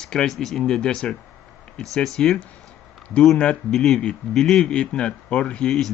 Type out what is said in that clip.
Christ is in the desert. It says here, do not believe it. Believe it not, or he is